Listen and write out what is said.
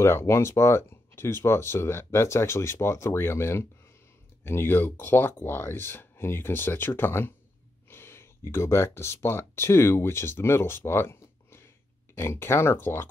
Put out one spot, two spots, so that's actually spot 3 I'm in. And you go clockwise, and you can set your time. You go back to spot 2, which is the middle spot, and counterclockwise.